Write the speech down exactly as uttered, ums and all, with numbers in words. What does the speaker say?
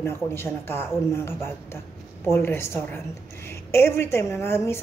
Na ako ni siya nakaon, mga kabagtak. Paul Restaurant. Every time na nami.